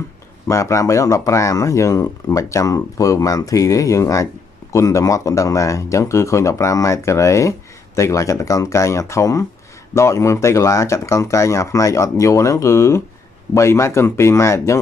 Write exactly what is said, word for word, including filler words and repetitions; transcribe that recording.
បាទប្រាំ បីដងដប់ប្រាំណាយើងមិនបាច់ចាំធ្វើប្រមាណធីទេយើងអាចគុណតែមាត់ក៏ដឹងដែរអញ្ចឹងគឺឃើញដប់ប្រាំម៉ែត្រការ៉េផ្ទៃក្រឡាចតុកោណកែងអាធំដកជាមួយផ្ទៃក្រឡាចតុកោណកែងអាផ្នែកអត់យកហ្នឹងគឺបីម៉ែត្រគុណពីរម៉ែត្រអញ្ចឹង។